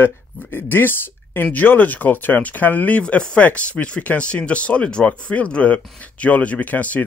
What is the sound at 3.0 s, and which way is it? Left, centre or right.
Speech, left.